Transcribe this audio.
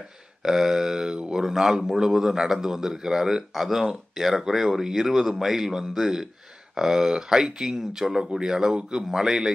ஒரு நாள் முழுவதும் நடந்து வந்திருக்கிறாரு. அதுவும் ஏறக்குறைய ஒரு 20 மைல் வந்து ஹைக்கிங் சொல்லக்கூடிய அளவுக்கு மலையில்.